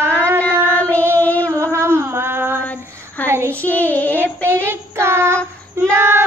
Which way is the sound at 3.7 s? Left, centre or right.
Left.